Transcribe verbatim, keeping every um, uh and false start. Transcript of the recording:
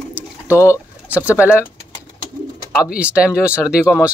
तो सबसे पहले अब इस टाइम जो सर्दी का मौसम।